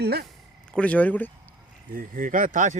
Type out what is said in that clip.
ना. कुठे ज्वारी कुठे? हे काय ताश.